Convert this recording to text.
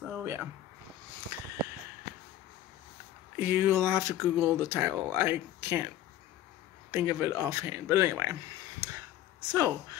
So yeah. You'll have to Google the title. I can't think of it offhand. But anyway. So,